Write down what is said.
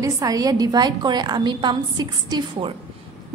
চাৰিয়ে divide কৰে, আমি পাম 64।